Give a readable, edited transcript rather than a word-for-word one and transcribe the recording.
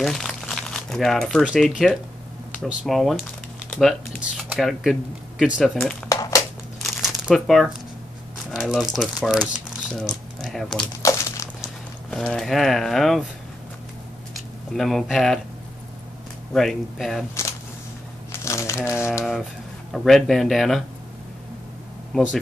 I've got a first aid kit, real small one, but it's got good stuff in it. Clif Bar. I love Clif Bars, so I have one. I have a memo pad, writing pad. I have a red bandana, mostly.